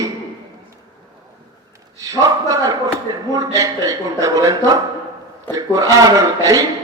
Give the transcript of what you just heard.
সব কথার প্রশ্নের মূল একটাই, কোনটা বলেন তো? যে কোরআনুল কারীম।